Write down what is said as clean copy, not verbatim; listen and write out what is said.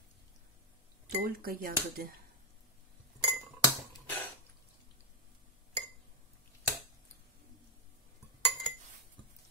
Только ягоды.